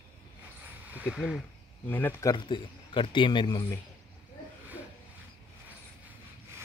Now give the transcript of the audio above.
कितनी मेहनत करती है मेरी मम्मी।